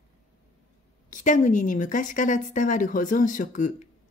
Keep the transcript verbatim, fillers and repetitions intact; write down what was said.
北国に昔から伝わる保存食、